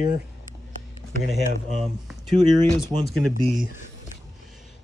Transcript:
Here, we're gonna have two areas. One's gonna be